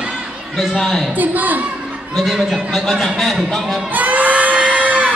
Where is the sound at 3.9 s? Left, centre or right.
Right.